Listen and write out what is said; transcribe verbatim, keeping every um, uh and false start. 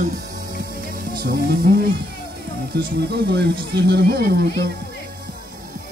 Sam de Boer. Ondertussen moet ik ook nog eventjes terug naar de volgende motor.